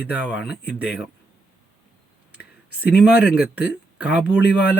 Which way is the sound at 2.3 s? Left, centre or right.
Centre.